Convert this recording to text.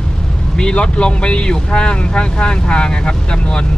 มีรถลงไปอยู่ข้างทางนะครับจำนวน